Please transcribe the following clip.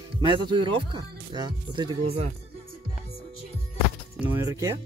Моя татуировка, да, вот эти глаза на моей руке.